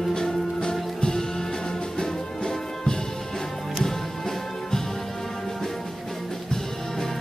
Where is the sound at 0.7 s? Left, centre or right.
Left.